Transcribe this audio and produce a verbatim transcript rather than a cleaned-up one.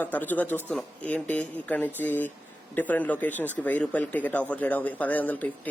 తరచుగా చూస్తున్నాం. ఏంటి, ఇక్కడ నుంచి డిఫరెంట్ లొకేషన్స్కి వెయ్యి రూపాయలకి టికెట్ ఆఫర్ చేయడం, పదహైదు వందల.